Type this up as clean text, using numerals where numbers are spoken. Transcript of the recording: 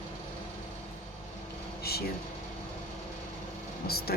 Ще.